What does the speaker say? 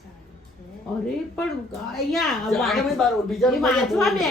અરે પણ અહીંયા બીજા એ વાંચવા.